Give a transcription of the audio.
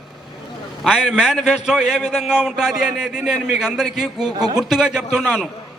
ఆయన మేనిఫెస్టో ఏ విధంగా ఉంటుంది అనేది నేను మీకు అందరికీ గుర్తుగా చెప్తున్నాను.